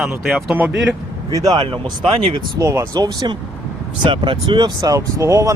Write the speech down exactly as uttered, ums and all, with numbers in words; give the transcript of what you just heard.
Автомобіль в ідеальному стані, від слова зовсім. Все працює, все обслуговане.